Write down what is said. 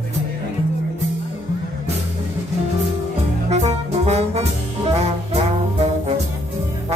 (no speech)